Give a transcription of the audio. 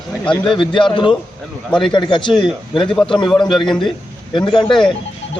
అందే విద్యార్థులు మరి ఇక్కడికి వచ్చి వినతి పత్రం ఇవ్వడం జరిగింది. ఎందుకంటే